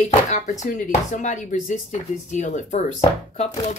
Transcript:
Opportunity. Somebody resisted this deal at first. Couple of